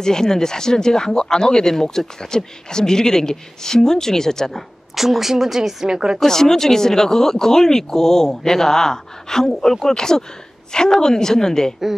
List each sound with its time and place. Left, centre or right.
0.0 s speech: centre
4.9 s a woman's voice: centre
6.1 s speech: centre